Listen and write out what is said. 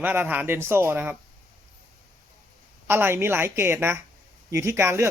มาตรฐานเดนโซ่นะครับ อะไหล่มีหลายเกรดนะ อยู่ที่การเลือก